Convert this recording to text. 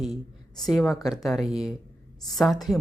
સેવા કરતા રહીએ સાથે.